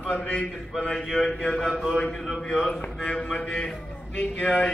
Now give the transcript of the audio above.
Πατρί και τω Παναγίω και αγαθώ και ζωοποιώ σου Πνεύματι, νυν και αεί.